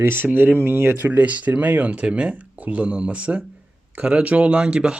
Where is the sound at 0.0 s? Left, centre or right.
Right.